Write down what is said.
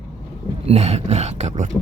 นะฮะกลับรถ